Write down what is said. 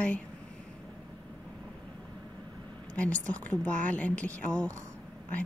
Wenn es doch global endlich auch ein